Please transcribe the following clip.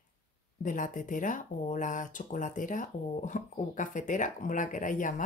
De la tetera o la chocolatera o cafetera, como la queráis llamar.